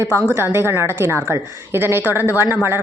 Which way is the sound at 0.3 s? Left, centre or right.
Right.